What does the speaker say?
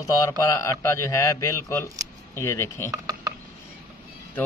तौर पर आटा जो है बिल्कुल ये देखें। तो।